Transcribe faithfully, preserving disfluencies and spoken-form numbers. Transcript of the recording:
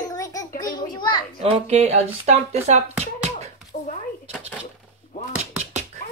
We could clean you up. Okay, I'll just stamp this up. All right. Why?